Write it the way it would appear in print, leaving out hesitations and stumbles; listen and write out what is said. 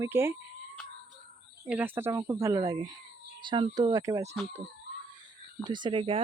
এই রাস্তাটা আমার খুব ভালো লাগে, শান্ত, একেবারে শান্ত, দুই সাইডে গাছ।